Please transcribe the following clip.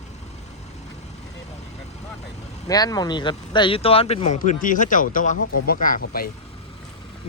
แม่นหมองนี้ก็ได้อยู่แตะวันเป็นหม่องพื้นที่เขาเจ้าแต่ว่าเขาก็บ่กล้าเข้าไป